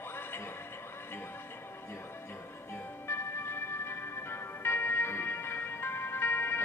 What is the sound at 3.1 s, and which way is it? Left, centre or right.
Music, left.